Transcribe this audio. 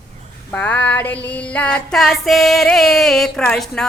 બાળ લીલા થશે રે કૃષ્ણ.